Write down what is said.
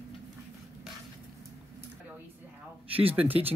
She's been teaching.